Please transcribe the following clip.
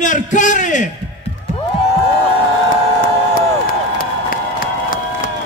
Кары!